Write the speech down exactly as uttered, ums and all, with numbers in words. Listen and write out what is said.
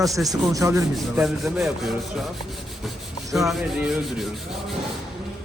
Biraz sesli konuşabilir miyiz Mehmet? Temizleme yapıyoruz şu an. Şu an Ölü öldürüyoruz.